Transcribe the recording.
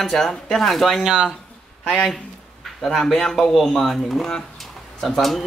Em sẽ test hàng cho anh hai anh. Đặt hàng bên em bao gồm những sản phẩm.